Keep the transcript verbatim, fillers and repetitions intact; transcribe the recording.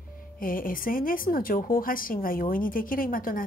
えー、エスエヌエスの情報発信が容易にできる今とな